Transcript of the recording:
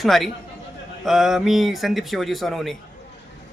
नारी. मी संदीप शिवाजी सोनवणे.